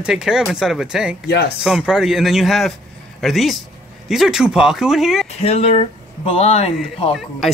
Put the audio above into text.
Take care of inside of a tank. Yes. So I'm proud of you. And then you have, are these are two pacu in here? Killer blind pacu. I